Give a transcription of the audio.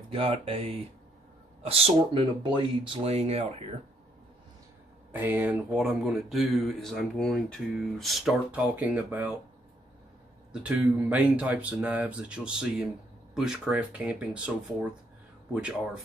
Got a assortment of blades laying out here. And what I'm going to do is I'm going to start talking about the two main types of knives that you'll see in bushcraft, camping, so forth, which are